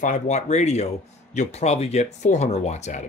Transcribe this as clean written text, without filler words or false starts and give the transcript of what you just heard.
Watt radio, you'll probably get 400 watts out of it.